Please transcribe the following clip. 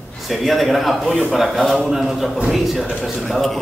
Sería de gran apoyo para cada una de nuestras provincias representadas por